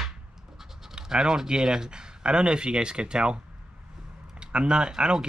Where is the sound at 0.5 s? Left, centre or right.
Centre.